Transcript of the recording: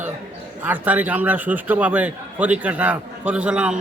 8 তারিখ আমরা সুষ্ঠুভাবে পরীক্ষাটা পরিচালনা।